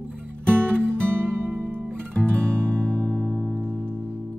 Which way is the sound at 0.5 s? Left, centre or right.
Right.